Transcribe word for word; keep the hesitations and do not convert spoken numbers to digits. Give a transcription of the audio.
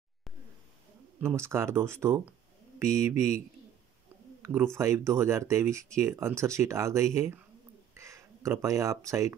नमस्कार दोस्तों, P E B group five दो हज़ार तेईस की आंसर शीट आ गई है। कृपया आप साइट।